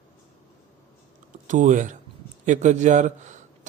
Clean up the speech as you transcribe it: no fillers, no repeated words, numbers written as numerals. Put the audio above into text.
તુવેર 1000.